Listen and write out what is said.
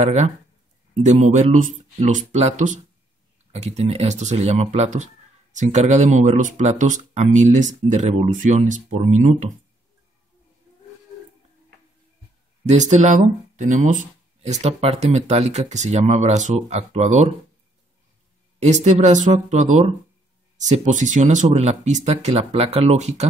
Encarga de mover los platos. Aquí tiene, esto se le llama platos. Se encarga de mover los platos a miles de revoluciones por minuto. De este lado tenemos esta parte metálica que se llama brazo actuador. Este brazo actuador se posiciona sobre la pista que la placa lógica.